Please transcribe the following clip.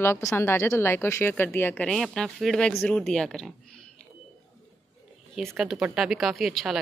Vlog पसंद आ जाए तो लाइक और शेयर कर दिया करें, अपना फीडबैक ज़रूर दिया करें। ये इसका दुपट्टा भी काफ़ी अच्छा लगा।